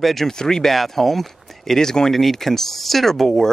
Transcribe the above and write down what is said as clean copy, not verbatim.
Bedroom, 3 bath home. It is going to need considerable work.